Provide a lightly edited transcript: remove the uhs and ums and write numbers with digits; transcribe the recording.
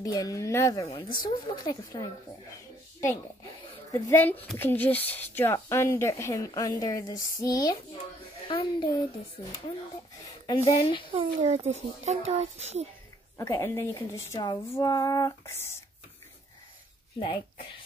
Be another one. This one looks like a flying fish. Dang it. But then you can just draw under him under the sea. Under the sea, under, and then under the sea, under the sea. Okay, and then you can just draw rocks. Like.